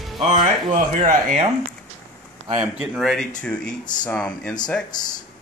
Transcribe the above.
All right, well, here I am. I am getting ready to eat some insects.